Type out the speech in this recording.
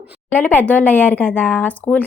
పిల్లలు పెద్దోళ్ళు అయ్యారు కదా, స్కూల్.